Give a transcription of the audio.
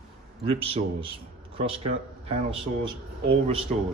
Rip saws, crosscut, panel saws, all restored.